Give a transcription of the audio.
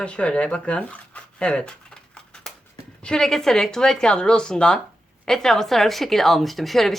Şöyle bakın. Evet. Şöyle keserek tuvalet kağıdı rulosundan etrafa sararak şekil almıştım. Şöyle bir